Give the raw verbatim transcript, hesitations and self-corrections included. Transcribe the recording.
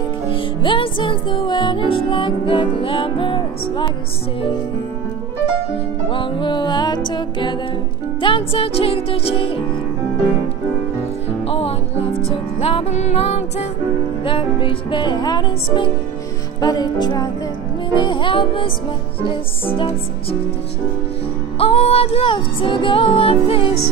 There seems to vanish like the glamours like a sea. When we lie together, dancing cheek to cheek. Oh, I'd love to climb a mountain that reach the highest peak, but it drives me half as much as dancing cheek to cheek. Oh, I'd love to go a fishing.